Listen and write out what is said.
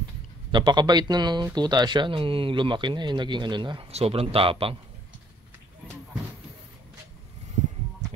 Napakabait na nung tuta siya, nung lumaki na eh, naging ano na, sobrang tapang.